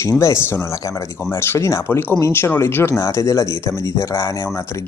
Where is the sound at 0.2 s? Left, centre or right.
Left.